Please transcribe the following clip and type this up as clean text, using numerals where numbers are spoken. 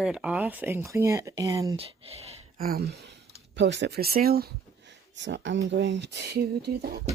It off and clean it and post it for sale. So I'm going to do that.